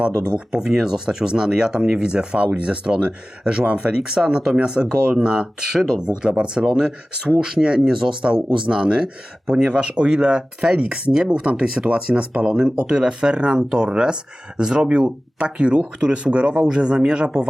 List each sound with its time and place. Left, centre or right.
0.0 s speech: right
0.6 s speech: centre
7.8 s speech: centre
8.2 s speech: right
11.1 s speech: centre